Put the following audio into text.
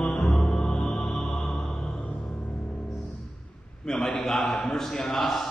May Almighty God have mercy on us,